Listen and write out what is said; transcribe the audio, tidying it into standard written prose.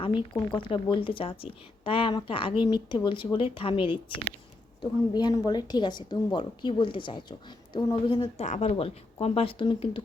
আমি কোন কথাটা বলতে চাচ্ছি, তাই আমাকে আগেই মিথ্যে বলছে বলে থামিয়ে দিচ্ছে। তখন বিহান বলে, ঠিক আছে তুমি বলো কি বলতে চাইছো। তখন অভিজ্ঞান দত্ত আবার বলে, কম্পাস তুমি কিন্তু।